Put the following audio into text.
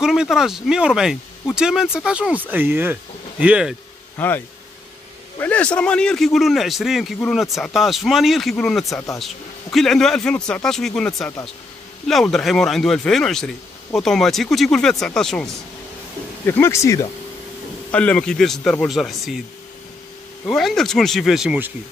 Kilométrage 140 والثمن 19 ونص. اييه هي هادي هاي. وعلاش راه manuel كيقولوا لنا 20، كيقولوا لنا 19، في manuel كيقولوا لنا 19، وكاين اللي عنده 2019 وكيقول لنا 19. لا ولد رحيمو راه عنده 2020 اوتوماتيك وتيقول فيها 19 ونص. ياك ما كسيده؟ لا ما كيديرش الضرب والجرح السيد، وعندك تكون شي فيها شي مشكل.